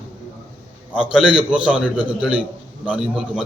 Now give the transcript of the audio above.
ಆ ಕಲೆಗೆ ಪ್ರೋತ್ಸಾಹ ನೀಡಬೇಕಂತೇಳಿ ನಾನು ಈ ಮೂಲಕ.